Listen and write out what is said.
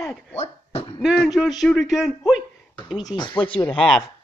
What? Ninja Shuriken! Hoi! It means he splits you in half.